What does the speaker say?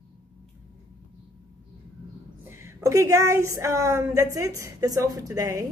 Okay guys, that's it. That's all for today.